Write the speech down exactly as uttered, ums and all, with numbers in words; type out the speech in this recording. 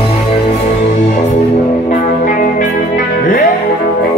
Yeah.